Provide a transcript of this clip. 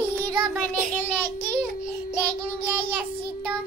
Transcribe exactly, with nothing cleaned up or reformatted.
Hero बनेगा, लेकिन लेकिन ये यशी तो।